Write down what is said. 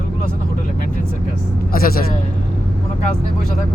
হোটেলগুলো আছে না, হোটেলে মেইনটেন্যান্সের কাজ। আচ্ছা। কোনো কাজ নেই, বসে থাকবো।